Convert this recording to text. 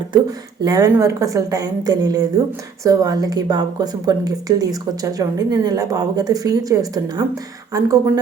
11 వరకు అసలు టైం తెలియలేదు. సో వాళ్ళకి బాబు కోసం కొన్ని గిఫ్ట్లు తీసుకొచ్చారు చూడండి. నేను ఇలా బాబుకి అయితే ఫీడ్ చేస్తున్నా అనుకోకుండా.